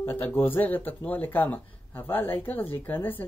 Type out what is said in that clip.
ואתה גוזר את התנועה לכמה. אבל העיקר זה להיכנס אל